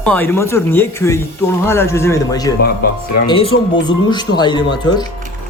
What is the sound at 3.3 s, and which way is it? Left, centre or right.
Speech, centre.